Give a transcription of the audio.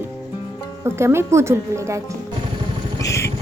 ওকে আমি পুতুল বলে ডাকি।